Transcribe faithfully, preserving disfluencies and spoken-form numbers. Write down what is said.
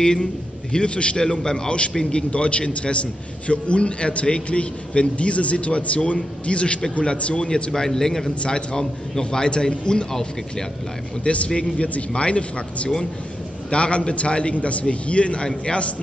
Hilfestellung beim Ausspähen gegen deutsche Interessen für unerträglich, wenn diese Situation, diese Spekulation jetzt über einen längeren Zeitraum noch weiterhin unaufgeklärt bleiben. Und deswegen wird sich meine Fraktion daran beteiligen, dass wir hier in einem ersten